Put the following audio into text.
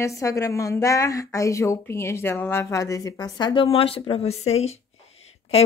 Minha sogra mandar as roupinhas dela lavadas e passadas, eu mostro pra vocês. Que aí